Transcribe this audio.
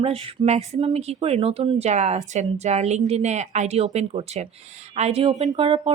ম্যাক্সিমামই কী করি, নতুন যারা আছেন, যারা লিঙ্কডইনে আইডি ওপেন করছেন, আইডি ওপেন করার পর।